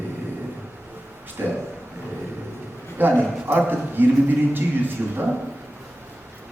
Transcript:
İşte yani artık 21. Yüzyılda.